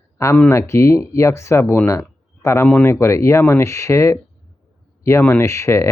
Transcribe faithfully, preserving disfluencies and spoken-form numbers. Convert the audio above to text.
আম নাকি ইয়াকসাবুনা তারা মনে করে, ইয়া মানে সে, ইয়া মানে সে।